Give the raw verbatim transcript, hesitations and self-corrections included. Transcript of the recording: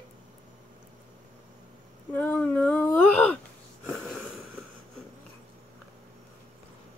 No, no. Ah!